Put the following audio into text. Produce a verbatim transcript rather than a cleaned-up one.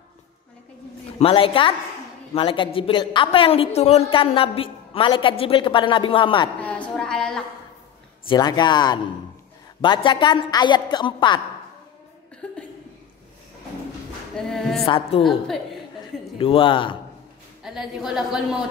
Malaikat Jibril. Malaikat? Malaikat Jibril. Apa yang diturunkan Nabi Malaikat Jibril kepada Nabi Muhammad? Uh, surah Al-Alaq. Silakan. Bacakan ayat keempat. Satu, dua. Alladzi khalaqal.